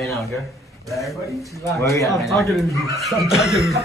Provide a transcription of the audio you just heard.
Right now, here. Where are we at right now? Stop talking to me. Stop talking to me.